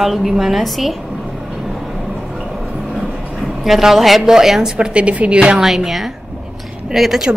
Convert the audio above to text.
Lalu gimana sih? Nggak terlalu heboh yang seperti di video yang lainnya. Udah, kita coba.